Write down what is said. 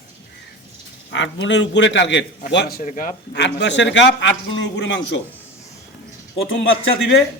8 মনের উপরে টার্গেট। 8 মাসের গাব। 8 মাসের গাব, 8 মনের উপরে মাংস। প্রথম বাচ্চা দিবে।